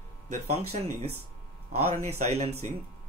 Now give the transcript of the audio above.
Their function is RNA silencing.